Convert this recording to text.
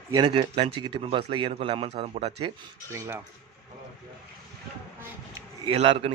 எனக்கு லஞ்சுக்கு டிஃபன் பாக்ஸில் எனக்கும் லெமன் சாதம் போட்டாச்சு, சரிங்களா? எல்லாருக்கும்.